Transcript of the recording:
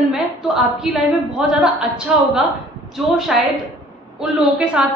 में, तो आपकी लाइफ में बहुत ज़्यादा अच्छा होगा जो शायद उन लोगों के साथ।